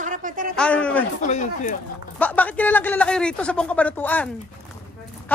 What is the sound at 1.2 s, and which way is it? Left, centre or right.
Speech, centre.